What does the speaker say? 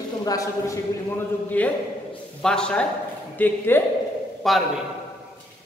তোমরা আশা করি সেগুলি মনোযোগ দিয়ে বাসায় দেখতে পারবে।